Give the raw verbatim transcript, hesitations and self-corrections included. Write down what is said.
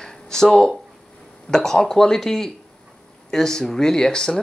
So the call quality is really excellent.